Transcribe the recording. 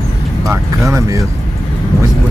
Bacana mesmo. Muito bonito.